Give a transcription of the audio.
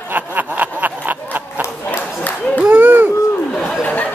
Woo!